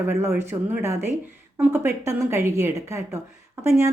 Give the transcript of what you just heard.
വെള്ളം ഒഴിച്ചൊന്നും ഇടാതെ നമുക്ക് പെട്ടെന്ന് കഴുകിയെടുക്കാം കേട്ടോ. അപ്പം ഞാൻ